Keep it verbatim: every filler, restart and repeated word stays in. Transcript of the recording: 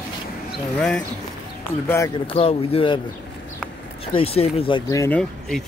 All right. In the back of the car, we do have a space savers like brand new.